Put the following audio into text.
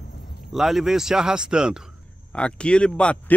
Lá ele veio se arrastando. Aqui ele bateu.